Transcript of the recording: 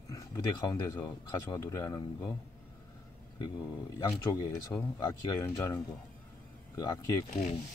무대 가운데서 가수가 노래하는 거, 그리고 양쪽에서 악기가 연주하는 거, 그 악기의 고음.